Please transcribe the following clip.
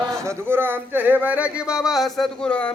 सद्गुरु आमचे हे वैरागी बाबा, सद्गुरु.